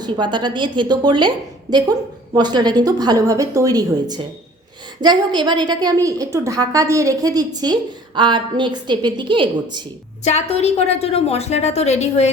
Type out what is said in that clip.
পাতাটা দিয়ে থেতো করলে দেখুন মশলাটা কিন্তু ভালোভাবে তৈরি হয়েছে। যাই হোক, এবার এটাকে আমি একটু ঢাকা দিয়ে রেখে দিচ্ছি আর নেক্সট স্টেপের দিকে এগোচ্ছি। চা তৈরি করার জন্য মশলাটা তো রেডি হয়ে